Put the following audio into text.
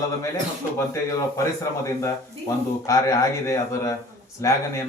ಮೇಲೆ ಮತ್ತು ಬಂತೇಜಿಯವರ ಪರಿಶ್ರಮದಿಂದ ಒಂದು ಕಾರ್ಯ ಆಗಿದೆ. ಅದರ ಶ್ಲಾಘನೆಯನ್ನು.